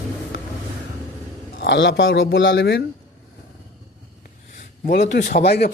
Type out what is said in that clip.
আল্লাহ পাক রাব্বুল আলামিন বলো, তুমি সবাইকে।